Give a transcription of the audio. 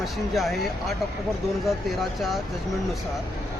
Machine जे आहे, 8 October 2013च्या जजमेंटनुसार.